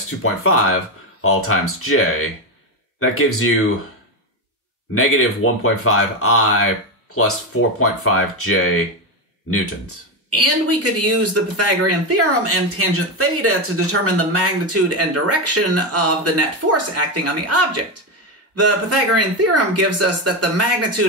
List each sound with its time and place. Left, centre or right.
0.2 s speech: left
4.9 s speech: left
8.0 s speech: left
10.3 s speech: right